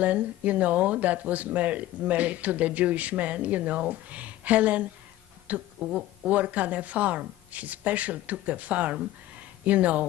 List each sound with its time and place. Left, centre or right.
0.0 s speech: right